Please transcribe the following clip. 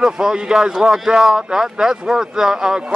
Beautiful. You guys lucked out. That's worth.